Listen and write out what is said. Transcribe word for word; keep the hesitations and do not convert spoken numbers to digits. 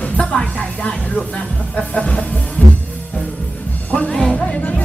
สบายใจได้นะลูกนะ คนแก่ก็อย่างนี้